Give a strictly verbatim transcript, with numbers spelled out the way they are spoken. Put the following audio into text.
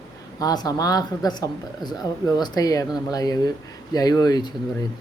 ആ സമാഹൃത സം വ്യവസ്ഥയെയാണ് നമ്മൾ ജൈവ വൈവിധ്യം എന്ന് പറയുന്നത്.